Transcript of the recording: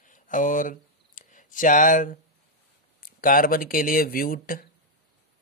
और 4 कार्बन के लिए ब्यूट।